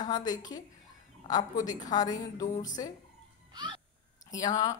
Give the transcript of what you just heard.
यहाँ देखिए, आपको दिखा रही हूँ दूर से। यहाँ।